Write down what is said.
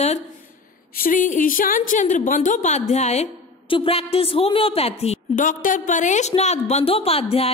Shri Ishan Chandra Bandyopadhyay to practice homeopathy. Dr. Paresh Nath Bandyopadhyay.